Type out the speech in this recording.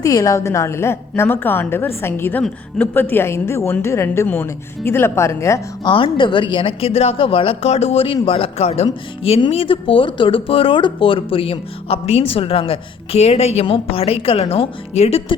7வது நாளில் நமக்கு ஆண்டவர் சங்கீதம் 35 1 2 3 இதில் பாருங்க, ஆண்டவர் எனக்கு எதிராக வழக்காடுவோரின் வழக்காடும், என் மீது போர் தொடுப்போரோடு போர் புரியும் அப்படின்னு சொல்கிறாங்க. கேடயமும் படைக்கலனும் எடுத்து